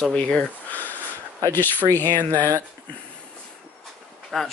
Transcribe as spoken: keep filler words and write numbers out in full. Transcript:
Over here. I just freehand that. Not